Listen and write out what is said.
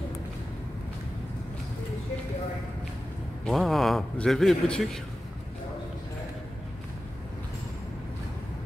Waouh, vous avez vu les boutiques?